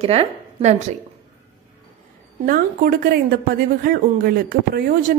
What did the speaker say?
நன்றி. நான் கொடுக்கிற இந்த பதிவுகள் உங்களுக்கு பிரயோஜனம்.